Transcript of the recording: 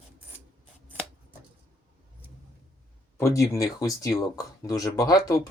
Подібних устілок дуже багато у